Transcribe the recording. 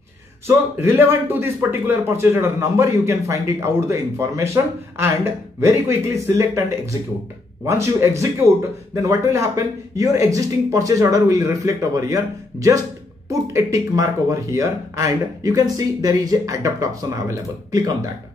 So relevant to this particular purchase order number, you can find it out the information and very quickly select and execute. Once you execute, then what will happen? Your existing purchase order will reflect over here. Just put a tick mark over here and you can see there is a adapt option available. Click on that.